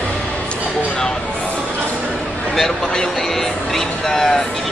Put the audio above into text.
Ako una ako. Kung meron pa kayong dream na.